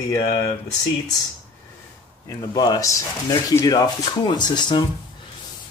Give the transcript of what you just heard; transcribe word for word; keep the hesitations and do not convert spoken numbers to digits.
The, uh, the seats in the bus, and they're heated off the coolant system.